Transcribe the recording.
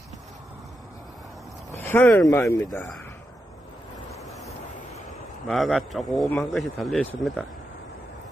하늘마입니다. 마가 조그만 것이 달려 있습니다.